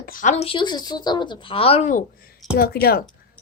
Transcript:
바로 시옷을 쏘자마자 바로 제가 그냥.